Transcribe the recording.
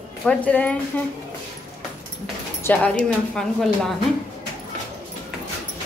बज रहे हैं, जा रही मैं अफान को लाने।